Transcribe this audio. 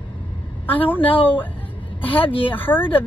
I don't know, have you heard of